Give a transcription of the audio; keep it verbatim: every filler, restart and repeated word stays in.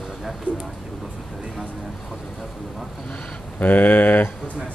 יודע, זה כאילו באופן כללי, מה זה פחות או יותר כל דבר כזה?